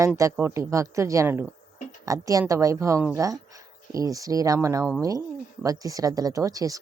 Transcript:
అనంతకోటి భక్తుజనులు అత్యంత వైభవంగా ఈ శ్రీరామనవమి భక్తి శ్రద్ధలతో చేసుకుంటారు.